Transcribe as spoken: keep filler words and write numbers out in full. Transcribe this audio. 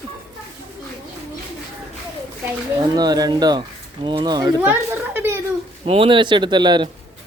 ഒന്നോ രണ്ടോ മൂന്നോ എടുത്തോ. മൂന്ന് വെച്ചെടുത്ത് എല്ലാവരും.